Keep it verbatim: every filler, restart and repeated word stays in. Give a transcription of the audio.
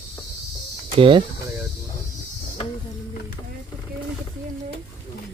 ¿Qué es? ¿Qué viene persiguiendo?